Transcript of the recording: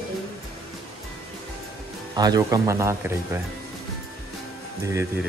आज ओका मना करे पे धीरे धीरे।